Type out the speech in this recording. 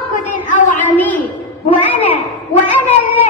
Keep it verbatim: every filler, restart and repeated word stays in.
أو عميد، وأنا وأنا.